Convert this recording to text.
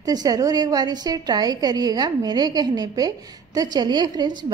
तो ज़रूर एक बार इसे ट्राई करिएगा मेरे कहने पे। तो चलिए फ्रेंड्स।